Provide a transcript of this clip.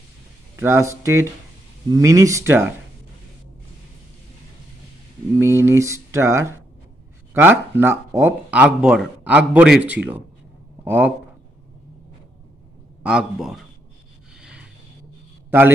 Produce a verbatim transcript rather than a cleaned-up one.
Trusted minister minister কার না of আকবর, আকবরের ছিল, অফ আকবর। তাহলে।